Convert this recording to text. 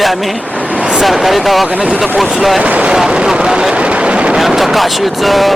आम्ही सरकारी दवाखान्यात तिथं पोहोचलो आहे. ग्रामीण रुग्णालय. हे आमच्या काशीचं.